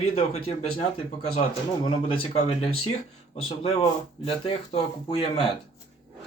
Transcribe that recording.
Відео хотів би зняти і показати. Ну, воно буде цікаве для всіх, особливо для тих, хто купує мед.